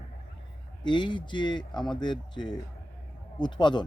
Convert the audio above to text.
এই যে আমাদের যে উৎপাদন।